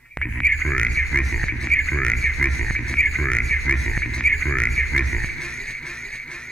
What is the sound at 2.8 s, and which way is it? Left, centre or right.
Speech, centre.